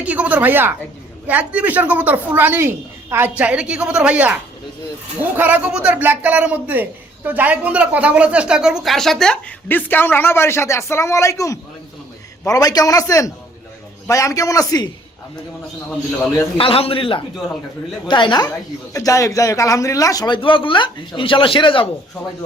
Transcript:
কি কবুতর ভাইয়া? এক্সিবিশন কবুতর, ফুল রানিং। আচ্ছা, এটা কি কবুতর ভাইয়া? বুখারা কবুতর, ব্ল্যাক কালারের মধ্যে। তো যাই হোক বন্ধুরা, কথা বলার চেষ্টা করবো কার সাথে? ডিসকাউন্ট রানা বাড়ির সাথে। আসসালামু আলাইকুম বড় ভাই, কেমন আছেন? ভাই আমি কেমন আছি? আপনি কেমন আছেন? আলহামদুলিল্লাহ ভালোই আছেন। আলহামদুলিল্লাহ। একটু জ্বর হালকা শরীরে। তাই না? যাই হোক, আলহামদুলিল্লাহ, সবাই দোয়া করলে ইনশাল্লাহ সেরে যাবো। সবাই।